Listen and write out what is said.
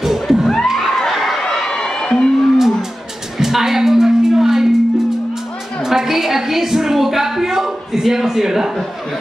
Ay, ¿a poco aquí no hay? Aquí en Zurumucapio, si se llama así, ¿verdad?